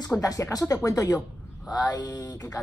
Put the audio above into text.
Contar, si acaso te cuento yo. Ay, qué.